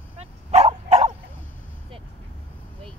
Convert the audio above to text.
Front. Sit. Wait.